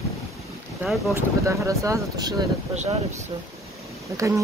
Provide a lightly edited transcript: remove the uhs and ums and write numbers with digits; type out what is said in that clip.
Дай бог, чтобы эта гроза затушила этот пожар и все. Наконец.